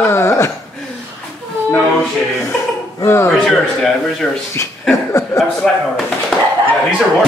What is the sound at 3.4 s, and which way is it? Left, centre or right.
Speech, centre.